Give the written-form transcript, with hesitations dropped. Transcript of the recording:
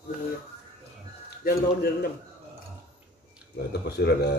Bumbunya. Jangan terlalu direndam. Nah, itu pasti ada.